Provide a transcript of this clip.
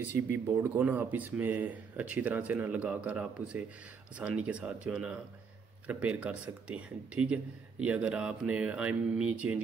किसी भी बोर्ड को ना आप इसमें अच्छी तरह से ना लगाकर आप उसे आसानी के साथ जो है ना रिपेयर कर सकते हैं, ठीक है। ये अगर आपने IMEI change.